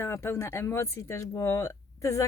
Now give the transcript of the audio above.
Pełna emocji też, bo te